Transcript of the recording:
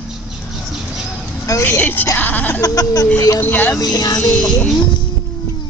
Oh yeah. Ooh, yummy, yummy, yummy.